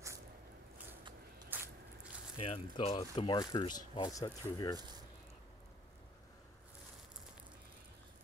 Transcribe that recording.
And the markers all set through here.